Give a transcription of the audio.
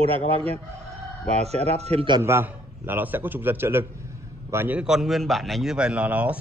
Ra các bác nhé. Và sẽ ráp thêm cần vào là nó sẽ có trục giật trợ lực. Và những cái con nguyên bản này như vậy là nó.